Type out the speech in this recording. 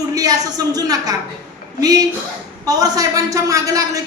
सोडली असं समजू नका. मी पवार साहेबांच्या मागे लागलो.